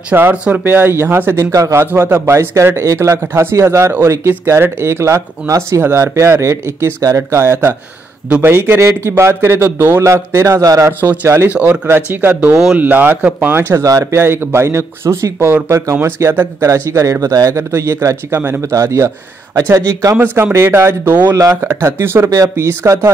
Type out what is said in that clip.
400 रुपया यहाँ से दिन का आगाज़ हुआ था। 22 कैरेट 1,88,000 और 21 कैरेट 1,79,000 रुपया रेट 21 कैरेट का आया था। दुबई के रेट की बात करें तो 2,13,840 और कराची का 2,05,000 रुपया। एक भाई ने खुसूसी तौर पर कमेंट्स किया था कि कराची का रेट बताया करें, तो ये कराची का मैंने बता दिया। अच्छा जी, कम से कम रेट आज 2,38,000 रुपया पीस का था।